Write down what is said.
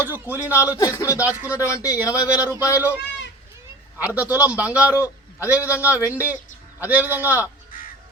రోజు కూలీనాలు చేసుకుని దాచుకున్నటువంటి 80,000 రూపాయలు, అర్ధ తులం బంగారు, అదేవిధంగా వెండి, అదేవిధంగా.